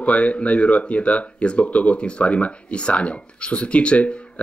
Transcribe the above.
Pa je najvjerovatnije da je zbog toga o tim stvarima i sanjao. Što se tiče